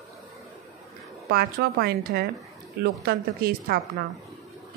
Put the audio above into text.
पांचवा पॉइंट है लोकतंत्र की स्थापना।